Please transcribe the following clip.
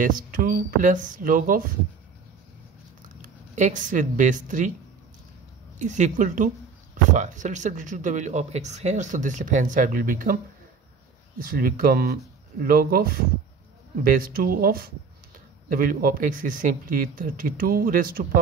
Base 2 plus log of x with base 3 is equal to 5. So let's substitute the value of x here. So this left hand side will become, this will become log of base 2 of the value of x is simply 32 raised to power.